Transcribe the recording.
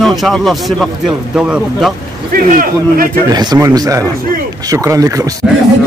ان شاء الله في السباق ديال غدا وغدا يكونوا النتائج يحسموا المسألة. شكرا لك الأستاذ.